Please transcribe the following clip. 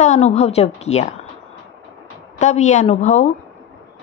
अनुभव जब किया तब ये अनुभव।